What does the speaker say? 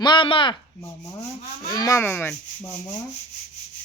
मामा. मामा. मामा म्हण. मामा.